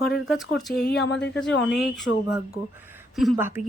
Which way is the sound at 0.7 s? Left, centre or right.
Left.